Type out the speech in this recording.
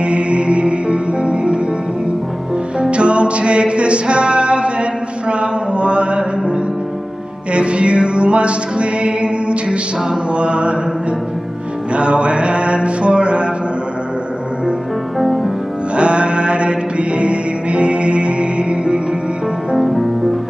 Don't take this heaven from one. If you must cling to someone, now and forever, let it be me.